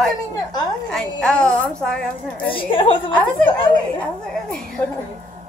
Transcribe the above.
Opening your eyes. Oh, I'm sorry. I wasn't ready. I wasn't ready. I wasn't ready. Okay.